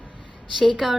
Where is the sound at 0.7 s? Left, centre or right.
Centre.